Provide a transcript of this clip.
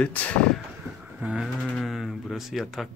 Evet. Ha, burası yatak.